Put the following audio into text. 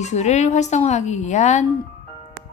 기술을 활성화하기 위한.